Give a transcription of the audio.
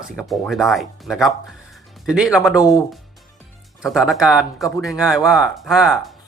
สิงคโปร์ให้ได้นะครับ ทีนี้เรามาดู สถานการณ์ก็พูดง่ายๆว่าถ้า